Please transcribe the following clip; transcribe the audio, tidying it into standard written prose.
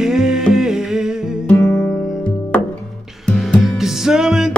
'Cause I'm